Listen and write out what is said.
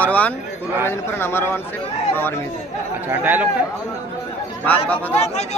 Number 1 Purba Medinipur number 1 set power music. আচ্ছা, ডায়লগটা? বাপ বাপ।